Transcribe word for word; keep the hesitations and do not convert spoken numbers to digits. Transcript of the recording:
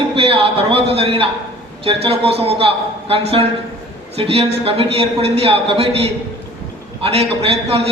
ఆ తర్వాత జరిగిన చర్చల కోసం ఒక concern citizens committee ఏర్పడింది. ఆ కమిటీ అనేక ప్రయత్నాలు.